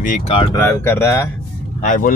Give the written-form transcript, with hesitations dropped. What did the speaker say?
भी car drive कर रहा है। हाय बोल।